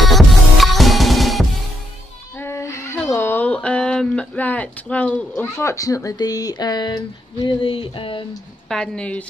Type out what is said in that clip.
Hello, right, well, unfortunately the really bad news.